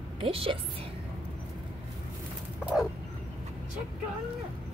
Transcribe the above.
Vicious. Chicken.